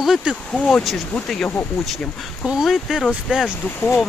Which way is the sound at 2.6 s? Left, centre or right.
Centre.